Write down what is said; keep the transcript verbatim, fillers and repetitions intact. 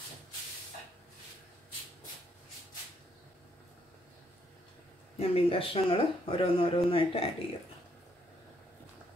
ഞാൻ മീൻ കഷ്ണങ്ങൾ ഓരോന്നോരോന്നായിട്ട് ആഡ് ചെയ്യുക.